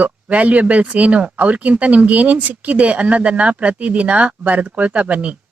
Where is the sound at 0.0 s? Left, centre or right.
Right.